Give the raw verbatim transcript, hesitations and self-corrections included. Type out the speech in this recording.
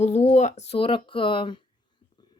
Було сорок.